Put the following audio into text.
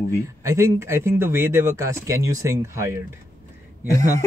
Movie. I think the way they were cast, can you sing, hired. You know?